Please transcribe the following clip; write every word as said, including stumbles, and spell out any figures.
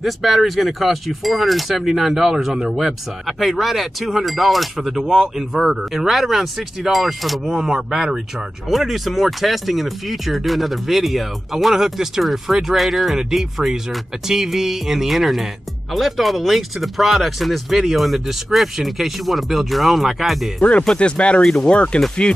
This battery is gonna cost you four hundred seventy-nine dollars on their website. I paid right at two hundred dollars for the DeWalt inverter and right around sixty dollars for the Walmart battery charger. I wanna do some more testing in the future, do another video. I wanna hook this to a refrigerator and a deep freezer, a T V, and the internet. I left all the links to the products in this video in the description in case you wanna build your own like I did. We're gonna put this battery to work in the future.